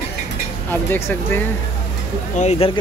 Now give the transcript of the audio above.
आप देख सकते हैं। और इधर के।